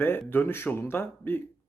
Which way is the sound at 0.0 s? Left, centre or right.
Left.